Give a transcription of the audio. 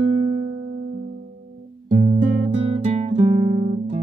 (no speech)